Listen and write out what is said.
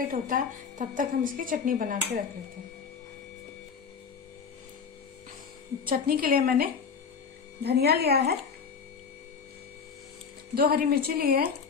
होता है तब तक हम इसकी चटनी बना के रख लेते हैं। चटनी के लिए मैंने धनिया लिया है, 2 हरी मिर्ची ली है।